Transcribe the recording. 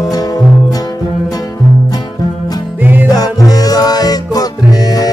Vida nueva encontré.